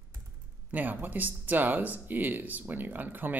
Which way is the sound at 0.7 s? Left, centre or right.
Right.